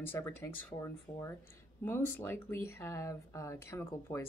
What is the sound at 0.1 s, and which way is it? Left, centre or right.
Speech, centre.